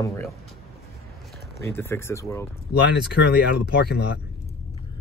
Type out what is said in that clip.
Unreal. We need to fix this world. Line is currently out of the parking lot.